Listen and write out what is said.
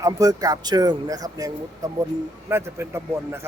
อำเภอกาบเชิงนะครับแนงมุดตำบลน่าจะเป็นตำบลนะครั